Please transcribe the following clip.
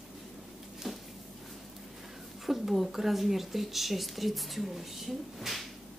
Футболка размер 36-38.